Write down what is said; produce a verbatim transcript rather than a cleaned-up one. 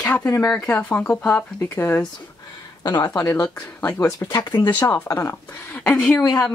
Captain America Funko Pop because, I don't know, I thought it looked like it was protecting the shelf. I don't know. And here we have